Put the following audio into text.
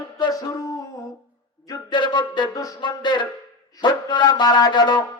যুদ্ধ শুরু, যুদ্ধের মধ্যে দুশমনদের সৈন্যরা মারা গেল।